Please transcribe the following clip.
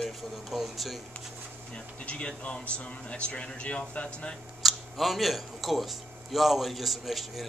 For the opposing team. Yeah. Did you get some extra energy off that tonight? Yeah, of course. You always get some extra energy.